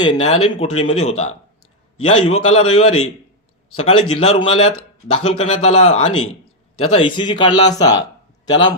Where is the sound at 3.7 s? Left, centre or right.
Left.